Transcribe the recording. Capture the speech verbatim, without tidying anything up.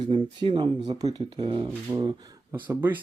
Різним цінам, запитуйте в особисті.